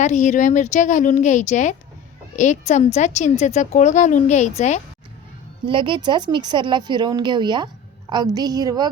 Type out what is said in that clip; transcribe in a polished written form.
4 हिरव्या मिरच्या घालून घ्यायच्या आहेत. 1 चमचा चिंचेचा कोळ घालून घ्यायचा आहे. लगेचच मिक्सरला फिरवून घेऊया. अगदी हिरवं.